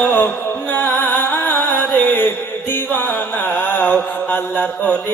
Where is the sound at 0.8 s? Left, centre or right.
Left.